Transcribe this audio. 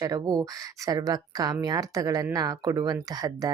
ಅಕ್ಷರವು ಸರ್ವ ಕಾಮ್ಯಾರ್ಥಗಳನ್ನು ಕೊಡುವಂತಹದ್ದಾಗಿದೆ.